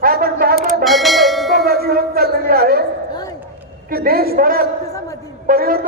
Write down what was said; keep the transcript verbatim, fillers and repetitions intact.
आपण पाहतो, भाजप इतकं जागी होत चाललेली आहे की देशभरात परिवर्तन.